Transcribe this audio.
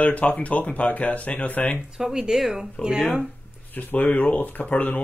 Talking Tolkien podcast. Ain't no thing. It's what we do. It's what we do. It's just the way we roll. It's part of the normal.